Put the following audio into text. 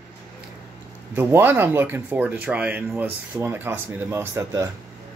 The one I'm looking forward to trying was the one that cost me the most at the